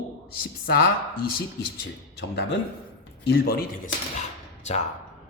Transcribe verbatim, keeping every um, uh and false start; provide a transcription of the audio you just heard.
십사, 이십, 이십칠. 정답은 일 번이 되겠습니다. 자.